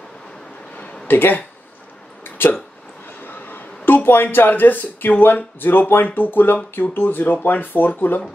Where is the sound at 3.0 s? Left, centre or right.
Left.